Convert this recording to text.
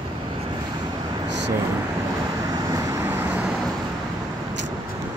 So.